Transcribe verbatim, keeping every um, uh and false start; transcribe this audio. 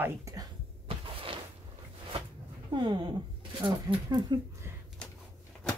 Like. Hmm. Okay.